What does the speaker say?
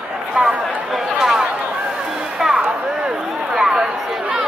到世界上，西大西亚。